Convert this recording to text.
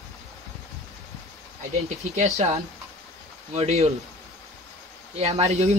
Identification module, ये हमारे जो भी।